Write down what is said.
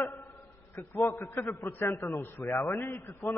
Какъв е процента на усвояване и какво